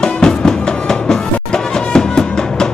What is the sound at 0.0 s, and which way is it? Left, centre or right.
Music, centre.